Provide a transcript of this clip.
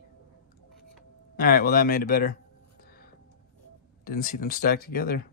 All right, well, that made it better. Didn't see them stacked together.